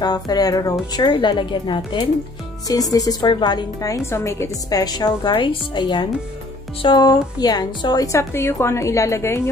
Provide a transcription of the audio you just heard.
Ferrero Rocher. Lalagyan natin. Since this is for Valentine, so make it special, guys. Ayan. So, yan. So, it's up to you kung ano ilalagay nyo.